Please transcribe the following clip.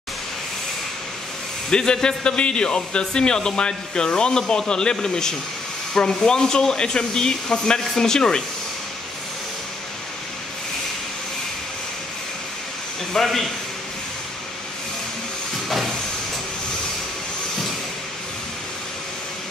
This is a test video of the semi-automatic round bottle labeling machine from Guangzhou HMD Cosmetics Machinery. It's very big.